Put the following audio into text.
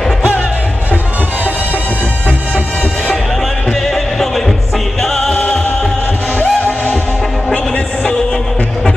El amante jovencita, con eso.